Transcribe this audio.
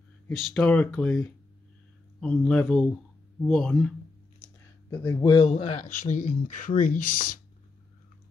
Historically on level 1, but they will actually increase.